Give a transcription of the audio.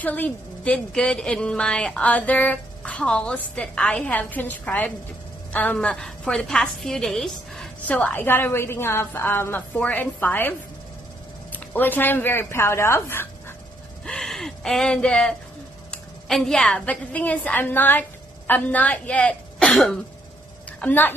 Actually did good in my other calls that I have transcribed for the past few days. So I got a rating of 4 and 5, which I am very proud of. And yeah, but the thing is, I'm not yet.